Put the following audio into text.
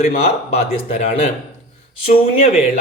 മന്ത്രിമാർ ബാധ്യസ്ഥരാണ്. ശൂന്യവേള.